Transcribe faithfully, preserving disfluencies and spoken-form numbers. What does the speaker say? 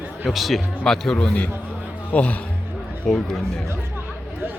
역시 마테오론이 와, 보이고 있네요.